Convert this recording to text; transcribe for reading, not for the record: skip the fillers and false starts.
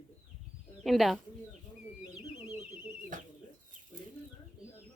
இந்தா.